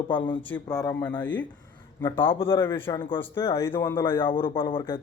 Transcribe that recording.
రూపాయల నుంచి ప్రారంభమైనాయి. ఇంకా టాప్ ధర విషయానికి వస్తే 550 రూపాయల వరకు అయితే.